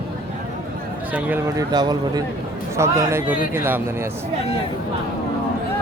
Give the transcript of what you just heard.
Single body, double body, সব ধরনের গরুর কিন্তু আমদানি আছে।